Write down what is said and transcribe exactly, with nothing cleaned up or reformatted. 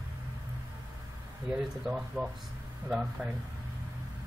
Here is the DOSBox R A R file.